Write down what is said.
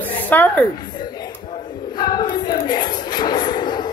Sir.